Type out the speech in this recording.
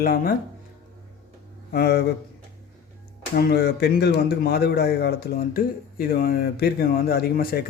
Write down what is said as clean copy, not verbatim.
இல்லாமல் நம்ம பெண்கள் வந்து மாதவிடாய் காலத்தில் வந்துட்டு இது பீர்க்கங்காய் வந்து அதிகமாக சேர்க்க.